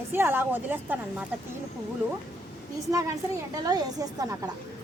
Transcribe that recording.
వేసి అలా వదిలేస్తాను అనమాట. తీని పువ్వులు తీసినా కానీ సరే ఎండలో వేసేస్తాను అక్కడ.